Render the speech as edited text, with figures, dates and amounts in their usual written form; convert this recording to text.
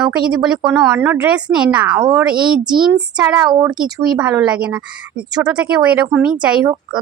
ওকে যদি বলি কোনো অন্য ড্রেস নে, না, ওর এই জিন্স ছাড়া ওর কিছুই ভালো লাগে না। ছোটো থেকে ও এরকমই, যাই হোক।